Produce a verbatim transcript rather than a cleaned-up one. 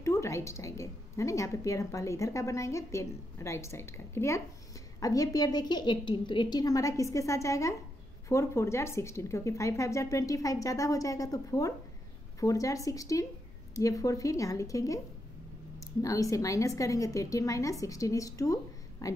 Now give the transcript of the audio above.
To right जाएंगे, है ना। यहाँ पे पेयर हम पहले इधर का बनाएंगे, then right side का। क्लियर। अब ये पेयर देखिए एटीन, तो एटीन हमारा किसके साथ जाएगा, four four jar sixteen, क्योंकि five five jar twenty five ज़्यादा हो जाएगा, तो four four jar sixteen, ये फोर फिर यहाँ लिखेंगे। नाउ इसे माइनस करेंगे तो eighteen minus sixteen is two and.